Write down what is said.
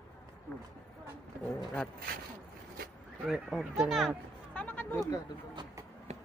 Oh, rat. Year of the rat. Sama ka dun.